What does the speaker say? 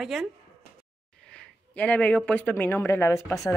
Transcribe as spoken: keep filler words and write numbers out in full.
Vayan. Ya le había yo puesto mi nombre la vez pasada.